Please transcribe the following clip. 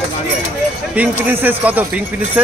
Pink princess কত? Pink princess?